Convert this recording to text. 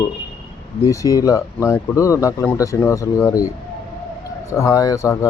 బీసీల నాయకుడు నక్కలమిట్ట శ్రీనివాసులు గారి సహాయ సహకార.